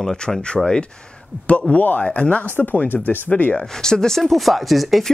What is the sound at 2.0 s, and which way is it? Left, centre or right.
Speech, left.